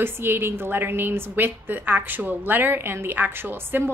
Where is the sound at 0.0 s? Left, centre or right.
Right.